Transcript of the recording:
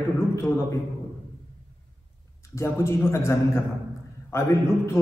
To look through the peephole, جاں کوئی چیز نوں ایگزامن کرنا۔ I will look through.